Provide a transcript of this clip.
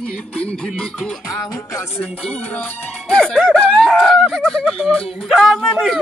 ପିନ୍ଧିଲୁ ତୁ ଆଉ କାସିନ୍ଦୁର। କାନ୍ଦନି।